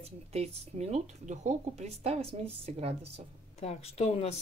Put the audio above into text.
30 минут в духовку при 180 градусах. Так, что у нас?